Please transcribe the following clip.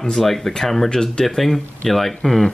It's like the camera just dipping. You're like,